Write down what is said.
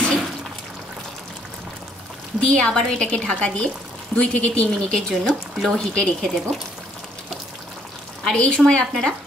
দিয়ে আবারও এটাকে ঢাকা দিয়ে 2 থেকে 3 মিনিটের জন্য লো হিটে রেখে দেব। আর এই সময় আপনারা